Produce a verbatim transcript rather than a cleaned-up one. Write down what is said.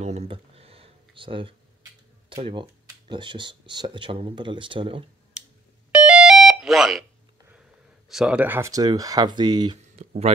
Number. So tell you what, let's just set the channel number and let's turn it on. One. So I don't have to have the